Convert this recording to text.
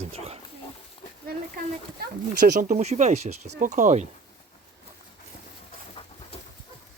Trochę. Zamykamy to? Przecież on tu musi wejść jeszcze, spokojnie.